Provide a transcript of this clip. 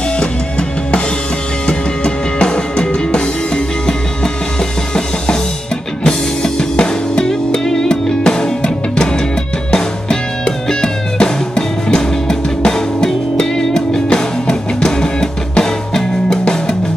(no speech)